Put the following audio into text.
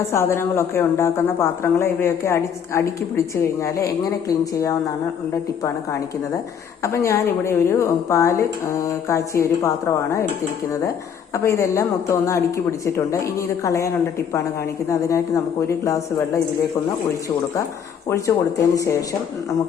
സാധനങ്ങളൊക്കെ ഉണ്ടാക്കുന്ന പാത്രങ്ങൾ ഇവയൊക്കെ അടുക്കി പിടിച്ചു കഴിഞ്ഞാൽ എങ്ങനെ ക്ലീൻ ചെയ്യാമെന്നാണ് ഉള്ള ടിപ്പാണ് കാണിക്കുന്നത്. അപ്പം ഞാനിവിടെ ഒരു പാല് കാച്ചിയ ഒരു പാത്രമാണ് എടുത്തിരിക്കുന്നത്. അപ്പോൾ ഇതെല്ലാം മൊത്തം ഒന്ന് അടുക്കി പിടിച്ചിട്ടുണ്ട്. ഇനി ഇത് കളയാനുള്ള ടിപ്പാണ് കാണിക്കുന്നത്. അതിനായിട്ട് നമുക്കൊരു ഗ്ലാസ് വെള്ളം ഇതിലേക്കൊന്ന് ഒഴിച്ചു കൊടുക്കാം. ഒഴിച്ചു കൊടുത്തതിന് ശേഷം നമുക്ക്